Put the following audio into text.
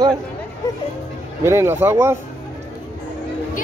Miren las aguas.